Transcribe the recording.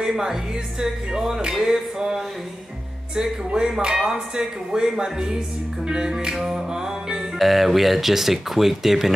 My ears, take it all away from me. Take away my arms, take away my knees. You can blame it all on me. We had just a quick dip in.